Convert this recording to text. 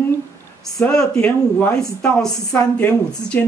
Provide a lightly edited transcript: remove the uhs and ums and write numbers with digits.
12.5啊，一直到13.5之间。